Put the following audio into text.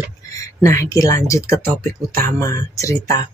Nah, iki lanjut ke topik utama cerita.